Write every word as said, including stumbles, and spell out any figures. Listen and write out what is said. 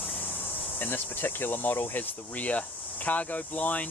And this particular model has the rear cargo blind.